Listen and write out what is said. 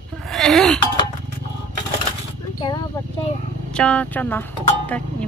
Cho nó.